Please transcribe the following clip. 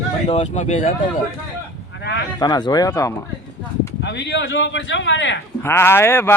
બંદોબસ્તમાં બે જતા હતા. તને જોયો તો આમાં. આ વિડીયો જોવો પડશે હો મારે. હા, એ.